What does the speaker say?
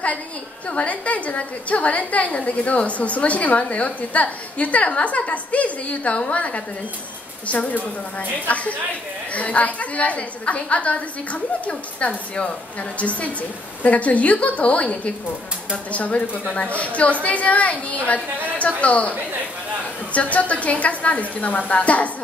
楓に今日バレンタインじゃなく、今日バレンタインなんだけど、そうその日でもあんだよって言ったら、まさかステージで言うとは思わなかったです。喋ることがない。あ、すいません、ちょっと喧嘩。あと私髪の毛を切ったんですよ。10センチ。なんか今日言うこと多いね、結構。だって喋ることない。今日ステージ前に、ちょっと喧嘩したんですけど、また。だ。